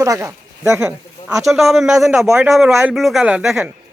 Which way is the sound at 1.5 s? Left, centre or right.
Centre.